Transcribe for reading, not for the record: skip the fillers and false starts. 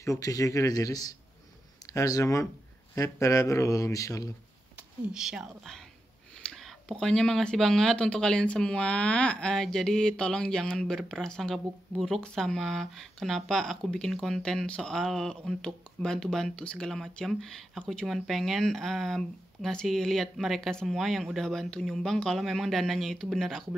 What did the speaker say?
Çok teşekkür ederiz. Her zaman hep beraber olalım inşallah. İnşallah. Pokoknya makasih banget untuk kalian semua. Jadi tolong jangan berprasangka buruk sama kenapa aku bikin konten soal untuk bantu-bantu segala macam. Aku cuman pengen ngasih lihat mereka semua yang udah bantu nyumbang kalau memang dananya itu benar aku.